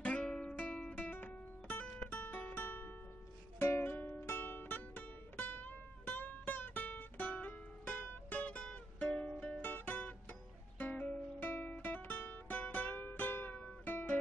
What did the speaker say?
(no speech)